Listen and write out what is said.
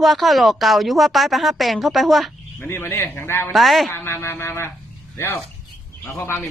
หัวเข้าหลอกเก่าอยู่หัวไปไปหาแปลงเข้าไปหัว มานี่มานี่อย่างดาวมา ไป มามามามาเร็ว มาพ่อบางนี่.